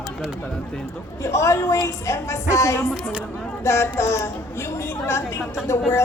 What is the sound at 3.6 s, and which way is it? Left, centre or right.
Speech, left.